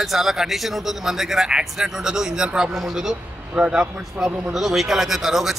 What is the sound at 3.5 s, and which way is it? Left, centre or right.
A man's voice, centre.